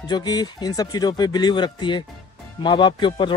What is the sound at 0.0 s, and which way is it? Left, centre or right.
A man's voice, centre.